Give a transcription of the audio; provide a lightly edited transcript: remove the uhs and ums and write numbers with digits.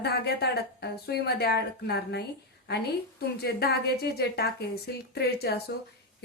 सुईमध्ये अडकणार नाही आणि तुमचे धाग्याचे जे टाके सिल्क थ्रेडचे असो.